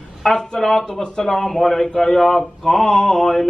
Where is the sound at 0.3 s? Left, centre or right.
Centre.